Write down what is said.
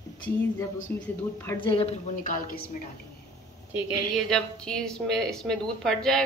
चीज़ जब उसमें से दूध फट जाएगा फिर वो निकाल के इसमें डालेंगे। ठीक है, ये जब चीज़ में इसमें दूध फट जाएगा।